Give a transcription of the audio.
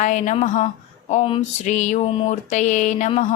નમઃ. ઓમ શ્રી યુમૂર્તયે નમઃ.